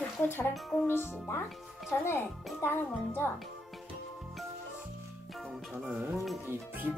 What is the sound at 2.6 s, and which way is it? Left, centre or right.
Speech, left.